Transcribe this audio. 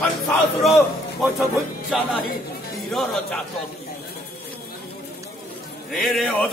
କଂସାସୁର ପଛଘୁଞ୍ଚା ନାହିଁ ବୀରର ଜାତ। ରେ ରେ।